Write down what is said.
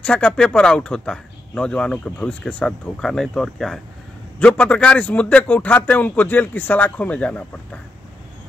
का paper out होता है। नौजवानों के भविष्य के साथ धोखा नहीं तो और क्या है। जो पत्रकार इस मुद्दे को उठाते हैं उनको जेल की सलाखों में जाना पड़ता है।